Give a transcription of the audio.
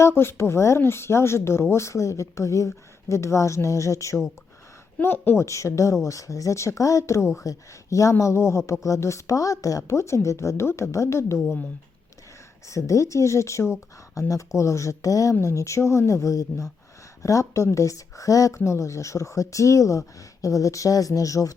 Якось повернусь, я вже дорослий, відповів відважний їжачок. Ну, от що, дорослий, зачекай трохи, я малого покладу спати, а потім відведу тебе додому. Сидить їжачок, а навколо вже темно, нічого не видно. Раптом десь хекнуло, зашурхотіло, і величезний жовтий.